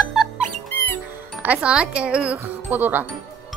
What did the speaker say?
알았어, 안 할게. 으, 갖고 놀아.